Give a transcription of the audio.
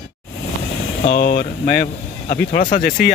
और मैं अभी थोड़ा सा जैसे ही